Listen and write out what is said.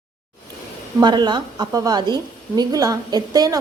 మరల అపవాది మిగుల ఎత్తైన.